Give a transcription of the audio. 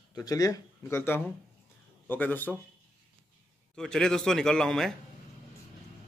तो चलिए निकलता हूँ। ओके दोस्तों, तो चलिए दोस्तों निकल रहा हूँ मैं।